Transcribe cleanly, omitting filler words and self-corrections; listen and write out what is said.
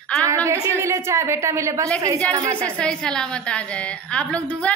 आप लोग बेटी मिले चाहे बेटा मिले, बस लेकिन जल्दी से सही सलामत आ जाए। आप लोग दुआ।